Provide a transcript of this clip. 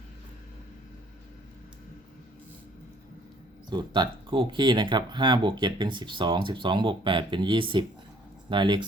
สูตรตัดคู่คี่นะครับ5บวก7เป็น 12 12บวก8เป็น 20 ได้เลข